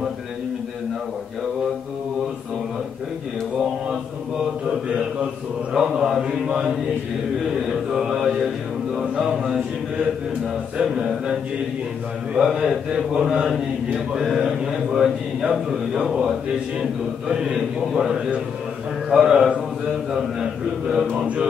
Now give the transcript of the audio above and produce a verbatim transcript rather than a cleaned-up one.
Kara Rungzen Zamne Rübe Longjo.